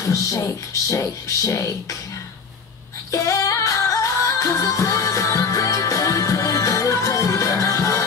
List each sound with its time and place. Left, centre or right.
0.0 s speech: left
3.1 s music: left